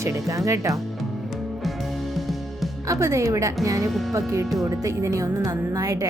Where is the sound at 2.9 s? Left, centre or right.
Right.